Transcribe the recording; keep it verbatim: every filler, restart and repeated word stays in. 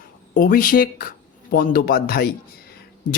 Abhishek Bandyopadhyay.